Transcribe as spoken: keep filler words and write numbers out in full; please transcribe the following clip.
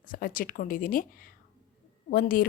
ಹಚ್ಚಿಟ್ಕೊಂಡಿದ್ದೀನಿ. ಒಂದು.